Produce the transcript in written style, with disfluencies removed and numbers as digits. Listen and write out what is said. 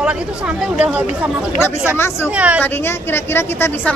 Itu sampai udah nggak bisa masuk. Nggak bisa masuk. Ya. Tadinya kira-kira kita bisa.